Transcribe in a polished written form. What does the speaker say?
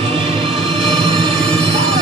(no speech)